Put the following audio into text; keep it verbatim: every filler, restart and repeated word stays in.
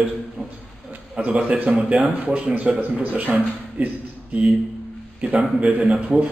Also was selbst der modernen Vorstellungswelt als Mythos erscheint, ist die Gedankenwelt der Natur.